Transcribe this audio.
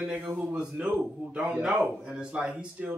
Nigga who was new, who don't know, and it's like he's still